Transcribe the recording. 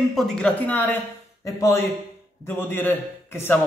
Tempo di gratinare e poi devo dire che siamo